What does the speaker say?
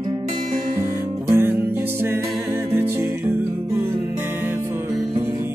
When you said that you would never leave.